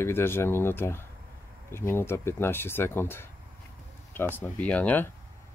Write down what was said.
Widać, że minuta, jakieś minuta 15 sekund czas nabijania.